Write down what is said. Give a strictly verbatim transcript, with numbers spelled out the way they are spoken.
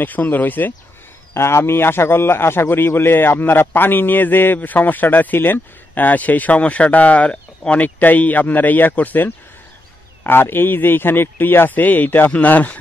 সুন্দর হয়েছে। আমি আশা করলা আশা করি বলে আপনারা পানি নিয়ে যে সমস্যাটা ছিলেন সেই সমস্যাটা অনেকটাই আপনারা ইয়া করছেন। আর এই যে এখানে একটু ইয়ে আছে, এইটা আপনার।